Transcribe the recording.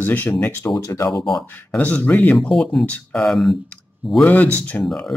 Position next door to a double bond. And this is really important words to know.